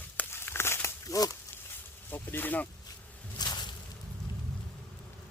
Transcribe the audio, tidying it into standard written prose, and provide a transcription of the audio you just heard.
โอ้ ตกพอดีพี่น้อง